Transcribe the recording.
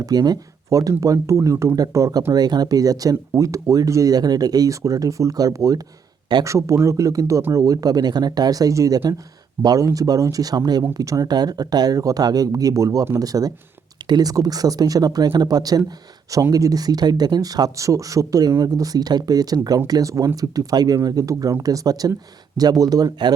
আরপিএমে 14.2 Newton metre torque আপনারা এখানে পেয়ে যাচ্ছেন। উইথ ওয়েট যদি দেখেন, এটা এই স্কুটারটির ফুল curve wait 115 kilo কিন্তু আপনারা ওয়েট পাবেন এখানে। টায়ার সাইজ যদি দেখেন, 12 ইঞ্চি 12 ইঞ্চি সামনে এবং পিছনে টায়ার। টায়ারের কথা আগে গিয়ে বলবো আপনাদের সাথে। টেলিস্কোপিক সাসপেনশন আপনারা এখানে পাচ্ছেন। সঙ্গে যদি সিট হাইট দেখেন, 770 এমএমের কিন্তু সিট হাইট পেয়ে যাচ্ছেন। গ্রাউন্ড ক্লিয়ারেন্স 155 এমএমের কিন্তু গ্রাউন্ড ক্লিয়ারেন্স পাচ্ছেন, যা বলতে পারেন।